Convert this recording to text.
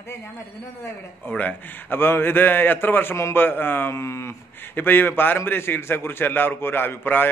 അതെ, ഞാൻ മരുന്നിന് വന്നതാ ഇവിടെ. ഇവിടെ. അപ്പം ഇത് എത്ര വർഷം മുമ്പ് ഇപ്പം ഈ പാരമ്പര്യ ചികിത്സയെക്കുറിച്ച് എല്ലാവർക്കും ഒരു അഭിപ്രായം.